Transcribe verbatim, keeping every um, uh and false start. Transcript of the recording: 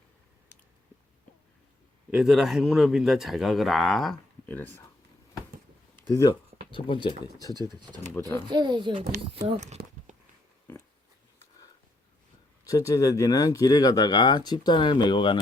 얘들아, 행운을 빈다. 잘 가거라. 이랬어. 드디어 첫 번째, 첫째 돼지 잠깐 보자. 첫째 돼지 어디 있어? 첫째 돼지는 길을 가다가 집단을 메고 가는.